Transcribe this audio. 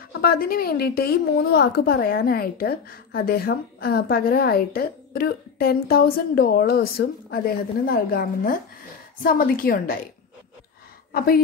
അപ്പോൾ അതിന് വേണ്ടിയിട്ട് ഈ മൂന്ന് വാക്ക് പറയാനായിട്ട് അദ്ദേഹം പകരമായിട്ട് ഒരു $10,000 അദ്ദേഹത്തിന് നൽകാമെന്ന് സമ്മതിക്കുകയുണ്ടായി. അപ്പോൾ ഈ